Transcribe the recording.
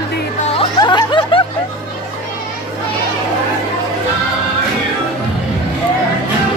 Dito.